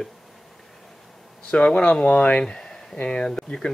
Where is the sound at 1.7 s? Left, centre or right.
Left.